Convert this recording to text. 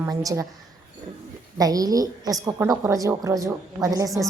మంచిగా డైలీ వేసుకోకుండా ఒకరోజు ఒకరోజు వదిలేసి.